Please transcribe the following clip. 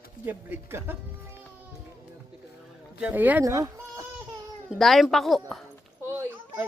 Jeblig ka. Ayan, oh. Daming pako. Hoy.